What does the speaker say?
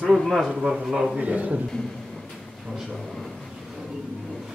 سعود ناشط بارك الله فيه. ما شاء الله.